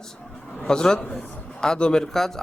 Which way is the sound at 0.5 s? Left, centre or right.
Centre.